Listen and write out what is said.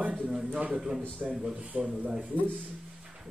In order to understand what the form of life is,